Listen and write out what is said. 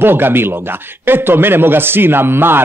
Boga miloga, eto mene moga sina.